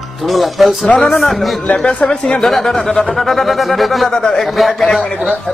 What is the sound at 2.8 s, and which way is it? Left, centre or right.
Speech, centre.